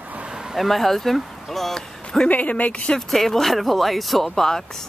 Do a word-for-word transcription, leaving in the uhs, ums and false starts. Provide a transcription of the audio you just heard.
And my husband. Hello. We made a makeshift table out of a Lysol box.